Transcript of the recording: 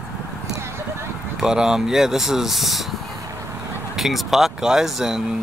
But yeah, this is Kings Park, guys, and